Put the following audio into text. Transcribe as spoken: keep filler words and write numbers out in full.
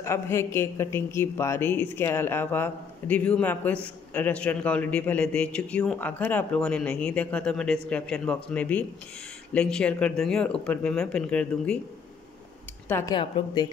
अब है cake cutting की बारी। इसके अलावा रिव्यू मैं आपको इस रेस्टोरेंट का ऑलरेडी पहले दे चुकी हूँ। अगर आप लोगों ने नहीं देखा तो मैं डिस्क्रिप्शन बॉक्स में भी लिंक शेयर कर दूँगी और ऊपर भी मैं पिन कर दूँगी ताकि आप लोग देख।